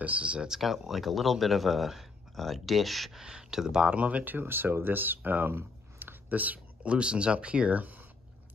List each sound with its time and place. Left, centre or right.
0.0 s speech: right
0.5 s speech: centre
3.9 s speech: right